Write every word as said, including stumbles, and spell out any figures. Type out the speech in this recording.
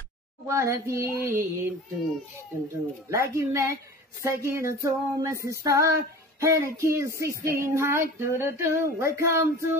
What a be, dun, dun, dun, like you met, second to Thomas star, and a king sixteen high, do do do. Welcome to.